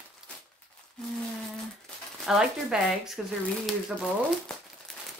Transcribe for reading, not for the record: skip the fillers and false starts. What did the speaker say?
I like their bags because they're reusable.